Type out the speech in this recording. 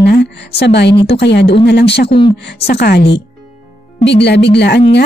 Na sa bayan nito kaya doon na lang siya kung sakali. Bigla-biglaan nga.